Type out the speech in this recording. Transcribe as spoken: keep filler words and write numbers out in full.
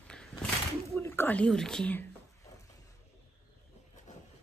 पूरी काली हो रखी है।